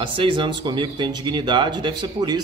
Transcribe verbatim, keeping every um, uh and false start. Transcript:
Há seis anos comigo, tem dignidade, deve ser por isso.